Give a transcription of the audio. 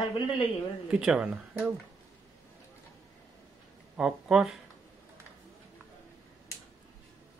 কিচ্ছু হবে না, অফ কর।